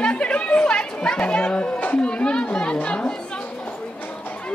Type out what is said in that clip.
Sur le numéro 1.